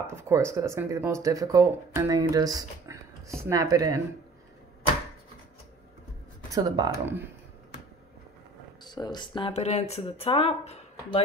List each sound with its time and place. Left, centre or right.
0.0 s speech: centre
6.5 s speech: centre
8.8 s speech: centre